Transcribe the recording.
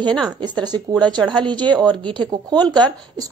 है ना। इस तरह से कूड़ा चढ़ा लीजिए और गीठे को खोलकर।